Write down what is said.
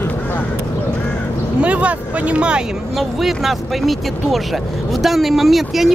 Мы вас понимаем, но вы нас поймите тоже. В данный момент я не